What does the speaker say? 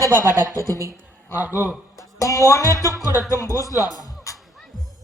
বাবা ডাকতো তুমি? মাগো, মনে দুঃখটা তুমি বুঝলা না।